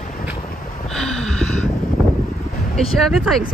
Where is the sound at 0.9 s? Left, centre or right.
Centre.